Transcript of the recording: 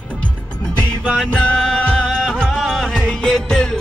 दीवाना है ये दिल।